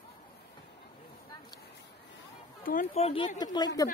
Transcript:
Don't forget to click the